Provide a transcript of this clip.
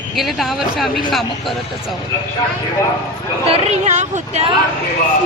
गेले 10 वर्ष आम्ही कामं करतच आहोत. तर ह्या होत्या.